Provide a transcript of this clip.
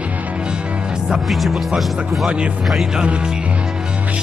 Zabicie po twarzy, zakuwanie w kajdanki.